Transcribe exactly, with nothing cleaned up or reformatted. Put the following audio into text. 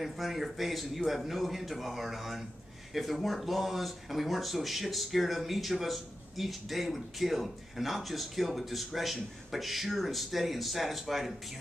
In front of your face and you have no hint of a hard on. If there weren't laws and we weren't so shit scared of them, each of us each day would kill, and not just kill with discretion, but sure and steady and satisfied impunity.